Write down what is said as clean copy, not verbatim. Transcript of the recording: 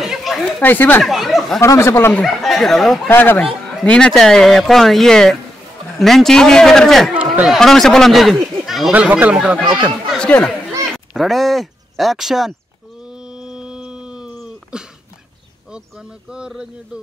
Ei, Siba. Ondo misa bolam je. Ka, ka bai. Nina cha, ko, iye, nen chi ni ke cha. Ondo misa bolam je. Oke, oke, oke, oke. Chikena? Ready, action.